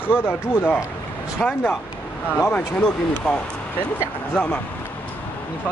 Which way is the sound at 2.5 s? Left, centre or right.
Centre.